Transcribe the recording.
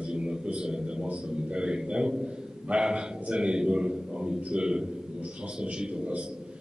Köszönhetem azt, amit elértem, bár zenéből, amit most hasznosítok, azt